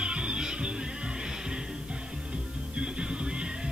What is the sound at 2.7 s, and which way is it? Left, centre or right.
Music, right.